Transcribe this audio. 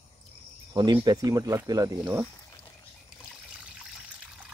හොඳින් පැසීමට ලක් වෙලා තියෙනවා.